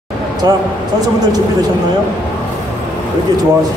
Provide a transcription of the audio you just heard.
자, 선수분들 준비되셨나요? 왜 이렇게 좋아하시죠?